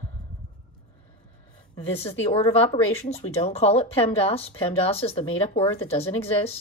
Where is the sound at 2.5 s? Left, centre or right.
Left.